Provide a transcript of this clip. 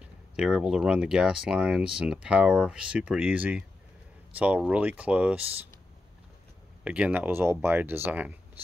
They were able to run the gas lines and the power super easy. It's all really close. Again, that was all by design.